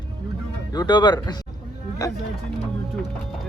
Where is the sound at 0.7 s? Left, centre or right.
Centre.